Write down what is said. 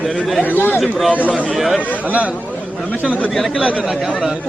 There is a huge problem here. అన్న, రమేష్ అన్న, కొద్దిగా వెనక్కి లాగండి నా కెమెరా.